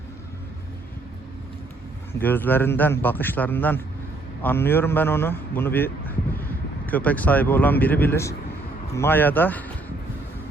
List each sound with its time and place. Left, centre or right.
2.1 s a man's voice: centre